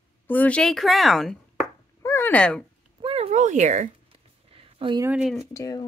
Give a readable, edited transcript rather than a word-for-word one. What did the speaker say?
Blue Jay Crown. We're on a roll here. Oh, you know what I didn't do?